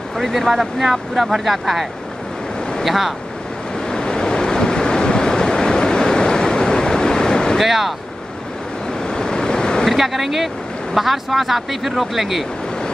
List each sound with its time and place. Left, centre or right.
0.2 s speech: centre
3.9 s waves: centre
7.5 s speech: centre
9.0 s waves: centre
9.8 s speech: centre